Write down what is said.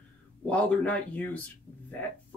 While they're not used that